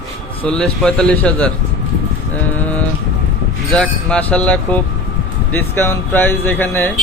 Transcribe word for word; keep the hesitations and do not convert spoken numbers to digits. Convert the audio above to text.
চল্লিশ পঁয়তাল্লিশ হাজার। আহ, যাক, মাশাল্লাহ, খুব ডিসকাউন্ট প্রাইস এখানে।